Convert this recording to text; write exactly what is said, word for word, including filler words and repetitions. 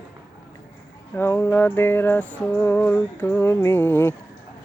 আওলাদে রাসূল তুমি।